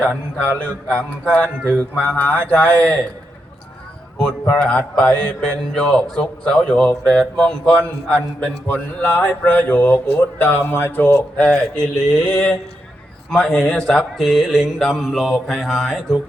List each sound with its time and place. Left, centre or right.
0.0 s a man's voice: centre
4.4 s a man's voice: centre